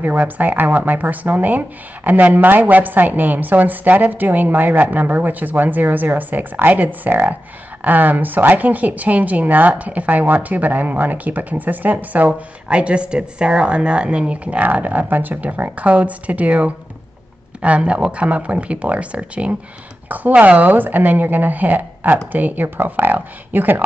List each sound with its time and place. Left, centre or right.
0.0 s speech: right
12.3 s speech: right